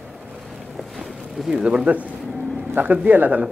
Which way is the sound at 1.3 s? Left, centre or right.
Centre.